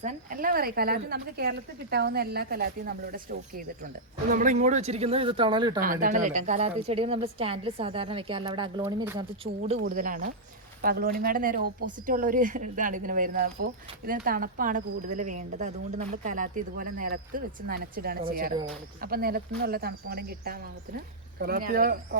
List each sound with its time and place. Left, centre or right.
0.0 s a woman's voice: right
4.3 s speech: right
5.8 s a woman's voice: right